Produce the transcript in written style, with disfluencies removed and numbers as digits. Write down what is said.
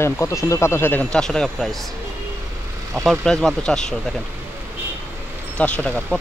দেখেন কত সুন্দর কাতান শাড়ি, দেখেন 400 টাকা price, offer price মাত্র 400। দেখেন 400 টাকা।